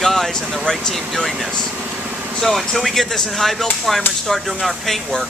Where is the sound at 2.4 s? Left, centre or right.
Centre.